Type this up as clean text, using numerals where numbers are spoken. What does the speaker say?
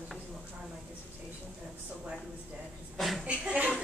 Was using Lacan in my dissertation, but I was so glad he was dead because.